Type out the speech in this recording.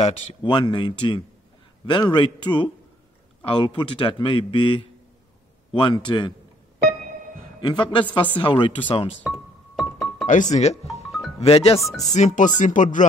At 119. Then rate 2, I will put it at maybe 110. In fact, let's first see how rate 2 sounds. Are you seeing it? They're just simple, simple drums.